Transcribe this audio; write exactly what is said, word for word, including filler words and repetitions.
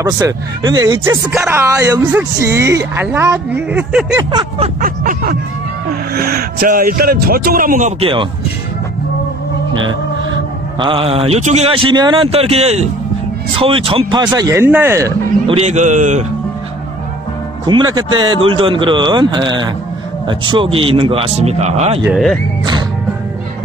알았어요. 음에 어쨌을까라, 영석씨. I love you. 자, 일단은 저쪽으로 한번 가볼게요. 예. 아, 요쪽에 가시면은 또 이렇게 서울 전파사 옛날 우리 그 국문학교 때 놀던 그런, 예, 추억이 있는 것 같습니다. 예.